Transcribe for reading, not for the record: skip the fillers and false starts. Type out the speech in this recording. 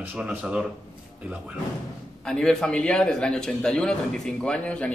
Son asador el abuelo. A nivel familiar, desde el año 81, 35 años, ya.